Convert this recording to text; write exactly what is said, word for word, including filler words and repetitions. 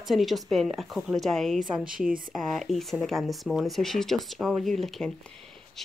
It's only just been a couple of days and she's uh, eaten again this morning. So she's just, oh, are you licking?